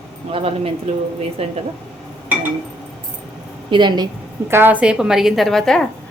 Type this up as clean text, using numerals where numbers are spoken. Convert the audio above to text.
ఆవాలు మెంతులు వేసాం కదా, ఇదండి. ఇంకా సేపు మరిగిన తర్వాత.